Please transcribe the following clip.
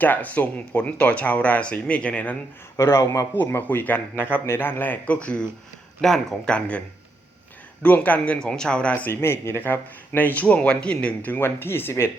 จะส่งผลต่อชาวราศีเมษอย่างไรนั้น เรามาพูดมาคุยกันนะครับ ในด้านแรกก็คือด้านของการเงิน ดวงการเงินของชาวราศีเมษนี่นะครับ ในช่วงวันที่ 1 ถึงวันที่ 11